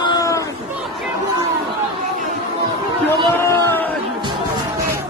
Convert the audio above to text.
Come on!